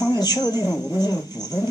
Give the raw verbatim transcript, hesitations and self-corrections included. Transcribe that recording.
方面缺的地方，我们就要补的。